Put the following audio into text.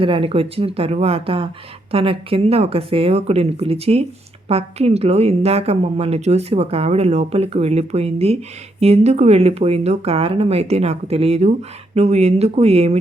మందిరానికి వచ్చిన తరువాత తన కింద ఒక సేవకుడిని పిలిచి, పక్కింట్లో ఇందాక మమ్మల్ని చూసి ఒక ఆవిడ లోపలికి వెళ్ళిపోయింది. ఎందుకు వెళ్ళిపోయిందో కారణమైతే నాకు తెలియదు. నువ్వు ఎందుకు ఏమిటి?